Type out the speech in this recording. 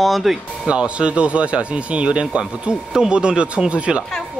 汪队，老师都说小星星有点管不住，动不动就冲出去了。太火。